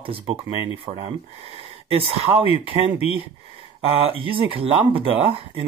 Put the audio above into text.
This book mainly for them, is how you can be using Lambda in